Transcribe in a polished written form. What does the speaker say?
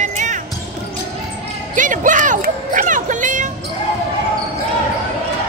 Now. Get the ball. Come on, Khalil.